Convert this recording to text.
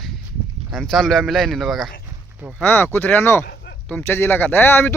आणि चाललोय आम्ही लाईनीनं बघा. तो हां कुत्र्यानो, तुमच्याच इलाकात आहे आम्ही.